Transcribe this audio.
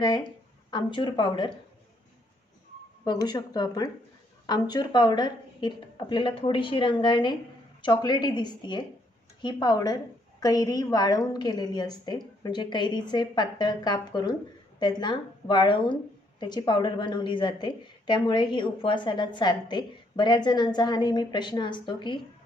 आहे आमचूर पावडर, बघू शकतो आपण. आमचूर पावडर ही आपल्याला थोडीशी रंगाने चॉकलेटी दिसतीये. ही पावडर कैरी वाळवून केलेली असते, म्हणजे कैरीचे पातळ काप करून त्यांना वाळवून त्याची पावडर बनवली जाते, त्यामुळे ही उपवासाला चालते. बऱ्याच जणांचा हा नेहमी प्रश्न असतो की